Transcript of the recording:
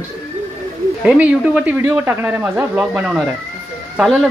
हे मी यूट्यूबवरती व्हिडिओ टाकणार आहे, माझा ब्लॉग बनवणार आहे. चालेल.